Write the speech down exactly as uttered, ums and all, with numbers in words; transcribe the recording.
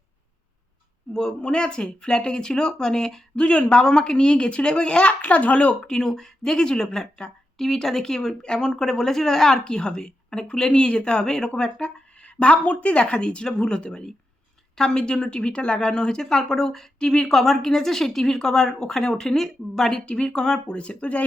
মনে আছে? ফ্ল্যাটে গেছিলো, মানে দুজন বাবা মাকে নিয়ে গেছিলো এবং একটা ঝলক টিনু দেখেছিল ফ্ল্যাটটা। টিভিটা দেখিয়ে এমন করে বলেছিল আর কি হবে, মানে খুলে নিয়ে যেতে হবে, এরকম একটা ভাবমূর্তি দেখা দিয়েছিল, ভুল হতে পারি। ঠাম্মির জন্য টিভিটা লাগানো হয়েছে, তারপরেও টিভির কভার কিনেছে, সেই টিভির কভার ওখানে ওঠেনি, বাড়ির টিভির কভার পড়েছে। তো যাই।